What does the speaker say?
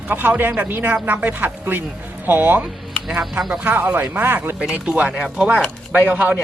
กะเพราแดงแบบนี้นะครับนำไปผัดกลิ่นหอมนะครับทำกับข้าวอร่อยมากเลยไปในตัวนะครับ เพราะว่าใบกะเพราเนี่